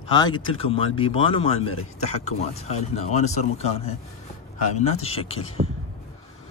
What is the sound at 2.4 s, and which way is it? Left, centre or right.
Speech, centre.